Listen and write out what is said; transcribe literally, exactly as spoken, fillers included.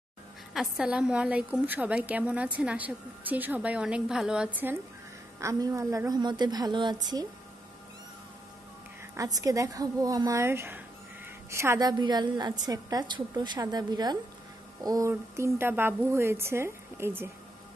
আসসালামু আলাইকুম, সবাই কেমন আছেন? আশা করছি সবাই অনেক ভালো আছেন। আমিও আল্লাহর রহমতে ভালো আছি। আজকে দেখাবো আমার সাদা বিড়াল আছে, একটা ছোট সাদা বিড়াল, ওর তিনটা বাবু হয়েছে। এই যে।